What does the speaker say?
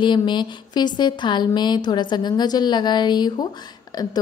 लिए मैं फिर से थाल में थोड़ा सा गंगा जल लगा रही हूँ। तो।